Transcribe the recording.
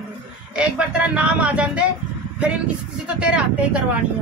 एक बार तेरा नाम आ जान दे, फिर इनकी स्थिति तो तेरे हाथ ही करवानी है।